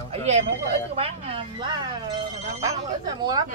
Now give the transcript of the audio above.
Ở em không có ít có bán lá, bán không có ít mua lắm.